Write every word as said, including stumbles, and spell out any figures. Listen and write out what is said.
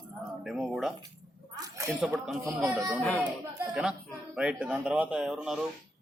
Demo కూడా team support కన్ఫర్మ్గా ఉంటుంది, డోంట్, ఓకేనా? రైట్. దాని తర్వాత ఎవరున్నారు?